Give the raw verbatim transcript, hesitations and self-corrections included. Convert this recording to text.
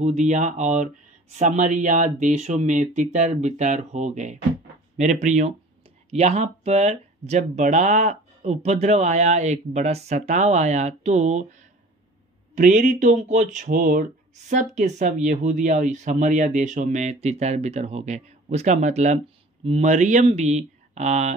यहूदिया और समरिया देशों में तितर बितर हो गए। मेरे प्रियो, यहाँ पर जब बड़ा उपद्रव आया, एक बड़ा सताव आया, तो प्रेरितों को छोड़ सब के सब यहूदिया और समरिया देशों में तितर बितर हो गए। उसका मतलब मरियम भी आ,